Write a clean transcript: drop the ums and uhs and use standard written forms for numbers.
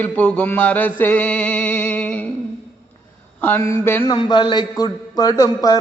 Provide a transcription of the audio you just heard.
புகும் அரசே, அன்பென்னும் வலைக்குட்படும்.